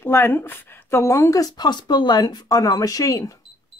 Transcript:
length, the longest possible length on our machine.